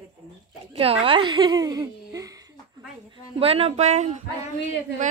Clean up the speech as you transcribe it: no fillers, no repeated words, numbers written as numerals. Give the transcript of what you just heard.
Cabal. Bueno, pues.